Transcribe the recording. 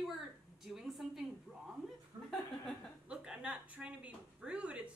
You were doing something wrong? Look, I'm not trying to be rude. It's